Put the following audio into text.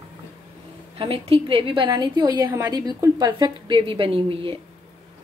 हमें thick gravy बनानी थी और ये हमारी बिल्कुल परफेक्ट ग्रेवी बनी हुई है।